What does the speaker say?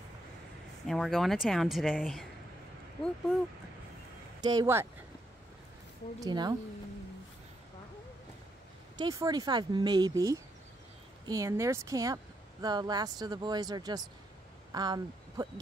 And we're going to town today. Whoop whoop. Day what? Do you know? Day 45 maybe. And there's camp. The last of the boys are just